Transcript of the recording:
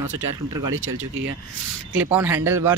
904 kilometre गाड़ी चल चुकी है। Clip on handle bar.